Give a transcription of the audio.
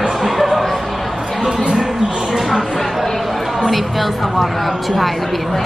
When he fills the water up too high to be in his